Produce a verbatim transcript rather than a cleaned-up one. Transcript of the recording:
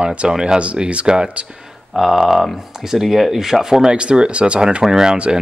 On its own. It has, he's got, um, he said he, had, he shot four mags through it, so that's a hundred twenty rounds, and